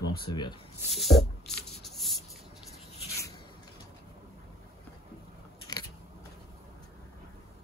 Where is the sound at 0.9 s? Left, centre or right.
Centre.